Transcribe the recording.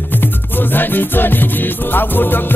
Kò sẹ́ni tó ní dìbò. Àwo Dr.